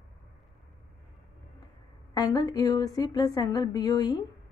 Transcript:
Angle AOC plus angle BOE।